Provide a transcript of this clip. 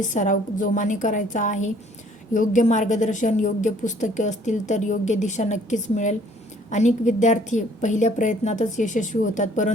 सराव जोमाने करायचा आहे. योग्य मार्गदर्शन, योग्य पुस्तके असतील तर योग्य दिशा नक्कीच मिळेल. अनेक विद्यार्थी पहिल्या प्रयत्नातच यशस्वी होतात, परंतु.